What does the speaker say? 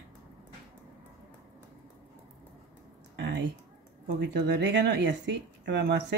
Ahí, un poquito de orégano y así lo vamos a hacer.